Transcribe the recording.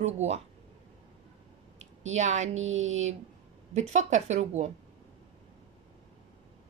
الرجوع، يعني بتفكر في رجوع.